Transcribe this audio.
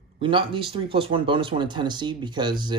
We knocked these 3 plus 1 bonus 1 in Tennessee because